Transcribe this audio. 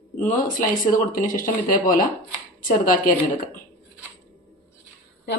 ഒന്ന് സ്ലൈസ് ചെയ്ത് കൊടുത്തതിന് ശേഷം ഇതേപോലെ ചെറുതാക്കി അരിഞ്ഞെടുക്കാം. ഞാൻ